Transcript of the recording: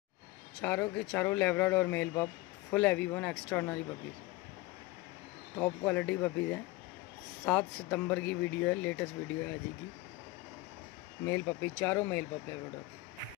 चारों के चारों Labrador male pup, full heavy bone, extraordinary puppies, top quality puppies हैं। 7 सितंबर की वीडियो है, लेटेस्ट वीडियो है आज ही की। मेल पपी, चारों मेल पप लैब्राडोर।